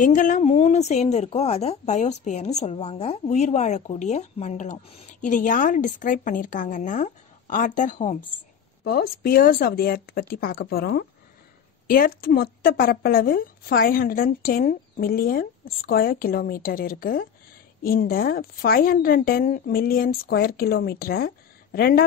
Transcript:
எங்கெல்லாம் மூணு சேர்ந்து இருக்கோ அதை பயோஸ்பியர்னு சொல்லுவாங்க, உயிர் வாழக்கூடிய மண்டலம். இதை யார் டிஸ்கிரைப் பண்ணியிருக்காங்கன்னா ஆர்த்தர் ஹோம்ஸ். இப்போது Spears of the earth பற்றி பார்க்க போகிறோம். எர்த் மொத்த பரப்பளவு 510 million square kilometre இருக்குது. இந்த 510 மில்லியன் ஸ்கொயர் கிலோமீட்டரை ரெண்டாக